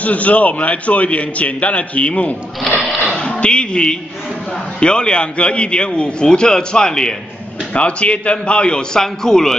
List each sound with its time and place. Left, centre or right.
0.0 s a man's voice: left
3.1 s bow-wow: centre
4.7 s a man's voice: centre
7.7 s a man's voice: left